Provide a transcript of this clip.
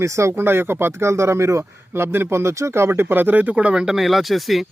Miss అవ్వకుండా ఈ యొక్క పథకాల ద్వారా మీరు లబ్ధిని పొందొచ్చు. కాబట్టి ప్రతి రైతు కూడా వెంటనే ఇలా చేసి.